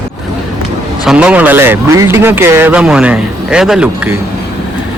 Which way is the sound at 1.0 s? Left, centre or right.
Centre.